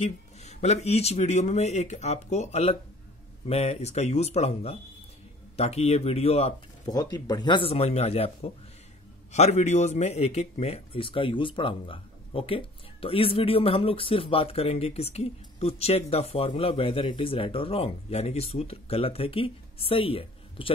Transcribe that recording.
मतलब each video में मैं एक आपको अलग मैं इसका यूज पढ़ाऊंगा ताकि ये वीडियो आप बहुत ही बढ़िया से समझ में आ जाए आपको। हर वीडियोज में एक एक मैं इसका यूज पढ़ाऊंगा। ओके, तो इस वीडियो में हम लोग सिर्फ बात करेंगे किसकी, to check the formula whether it is right और रॉन्ग, यानी कि सूत्र गलत है कि सही है। तो।